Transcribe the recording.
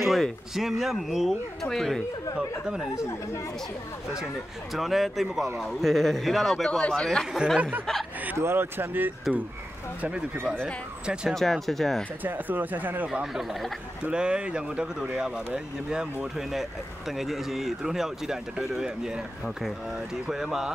ထွေး ရင်မြတ်မိုး ထွေး ဟုတ်အသက်မနိုင်လေးရှိပြီ18နှစ်ကျွန်တော်နဲ့တိတ်မကွာပါဘူးလေးလလောက်ပဲကွာပါတယ်သူကတော့ချမ်းပြေ သူ ချမ်းပြေသူဖြစ်ပါတယ်ချမ်း ချမ်းချမ်းချမ်းချမ်း ချမ်းချမ်းအဆိုတော့ချမ်းချမ်းနဲ့တော့ဘာမှမတော့ပါဘူးသူလည်းရန်ကုန်တက္ကသိုလ်တွေကပါပဲရင်မြတ်မိုးထွေးနဲ့တငယ်ချင်းအရင်ကြီးသူတို့နှစ်ယောက်ကြည့်တိုင်းတတွဲတွဲရဲ့အမြဲတမ်း โอเค အဲဒီအဖွဲ့ထဲမှာ။